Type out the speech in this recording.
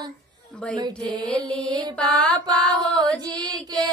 बैठेली पापा हो जी के।